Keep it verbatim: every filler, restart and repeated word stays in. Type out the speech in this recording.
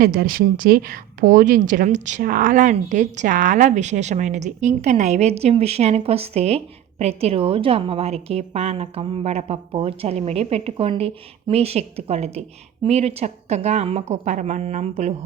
దర్శించి పూజించడం చాలా అంటే చాలా విశేషమైనది. ఇంకా నైవేద్యం విషయానికి వస్తే ప్రతిరోజు అమ్మవారికి పానకం, వడపప్పు, చలిమిడి పెట్టుకోండి మీ శక్తి కొలది. మీరు చక్కగా అమ్మకు పరమాన్నం, పులిహోర.